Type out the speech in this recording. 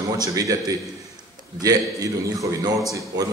Moći vidjeti gdje idu njihovi novci.